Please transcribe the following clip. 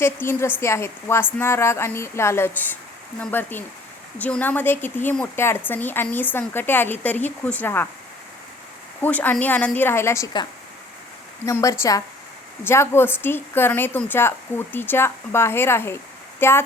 तीन रस्ते आहेत, वासना, राग आणि लालच. नंबर 3, जीवनामध्ये कितीही मोठ्या अडचणी आणि संकटे आली तरीही खुश राहा. खुश आणि आनंदी राहायला शिका. नंबर 4, ज्या गोष्टी करणे तुमच्या कुवतीच्या बाहेर आहे त्या.